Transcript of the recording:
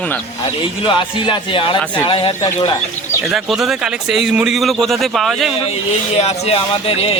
আর এইগুলো আসিল আছে, 2500 টাকা জোড়া। এটা কোথা থেকে কালেকশন, এই মুরগিগুলো কোথা থেকে পাওয়া যায়? এই আছে আমাদের।